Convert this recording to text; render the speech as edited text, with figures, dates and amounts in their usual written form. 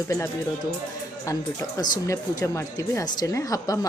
ಬೆಲ್ಲ ಬೀರೋದು ಅಂದ್ಬಿಟ್ಟು ಸುಮ್ಮನೆ ಪೂಜೆ ಮಾಡ್ತೀವಿ ಅಷ್ಟೇ. ಹಬ್ಬ.